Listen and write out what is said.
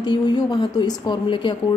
दी हुई हो वहाँ तो इस फॉर्मूले के अकॉर्डिंग।